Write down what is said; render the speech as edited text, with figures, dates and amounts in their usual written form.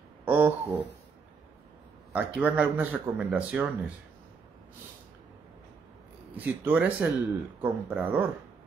Ojo, aquí van algunas recomendaciones. Si tú eres el comprador,